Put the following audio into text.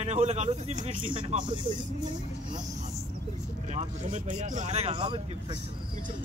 मैंने वो लगा लो, इतनी विकेट ली मैंने वापस। सुमित भैया।